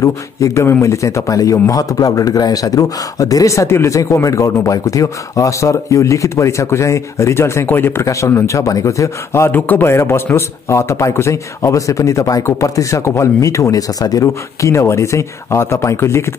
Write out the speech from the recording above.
एकदमै मैले चाहिँ तपाईलाई यो महत्त्वपूर्ण अपडेट गराएँ साथीहरू। धेरै साथीहरूले चाहिँ कमेन्ट गर्नुभएको थियो, सर यो लिखित परीक्षाको चाहिँ रिजल्ट चाहिँ कहिले प्रकाशन हुन्छ भनेको थियो। ढुक्क भएर बस्नुहोस्, तपाईको चाहिँ अवश्य पनि तपाईको प्रतीक्षाको फल मिठो हुनेछ साथीहरू, किनभने चाहिँ तपाईको लिखित।